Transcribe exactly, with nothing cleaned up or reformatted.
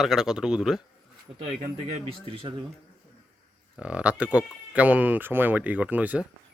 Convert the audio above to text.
কাটা কতটুকু দূরে? তো এখান থেকে বিশ তিরিশ দেবো। আহ, রাতে ক- কেমন সময় এই ঘটনা হয়েছে?